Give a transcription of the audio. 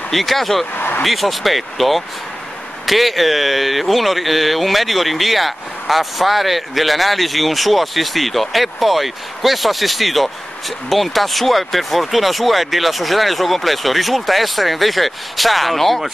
In caso di sospetto che un medico rinvia a fare delle analisi un suo assistito e poi questo assistito, bontà sua e per fortuna sua e della società nel suo complesso, risulta essere invece sano.